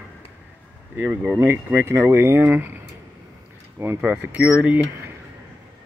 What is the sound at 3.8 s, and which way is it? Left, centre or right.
Speech, right.